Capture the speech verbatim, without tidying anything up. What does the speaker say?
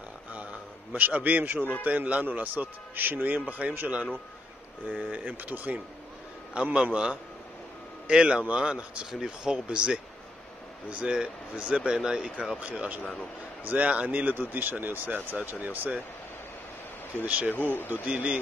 המשאבים שהוא נותן לנו לעשות שינויים בחיים שלנו, הם פתוחים. אממה, אלא מה, אנחנו צריכים לבחור בזה. וזה, וזה בעיניי עיקר הבחירה שלנו. זה האני לדודי שאני עושה, הצעד שאני עושה, כדי שהוא, דודי לי.